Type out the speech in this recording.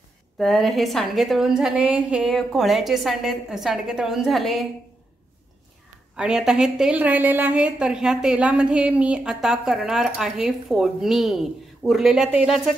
तर हे सांडगे तळून झाले, हे कोहळ्याचे सांडगे तळून झाले आणि आता हे तेल राहिलेलं आहे. तर ह्या तेलामध्ये मी आता करणार आहे फोडणी. उरलेल्या तेलाचं.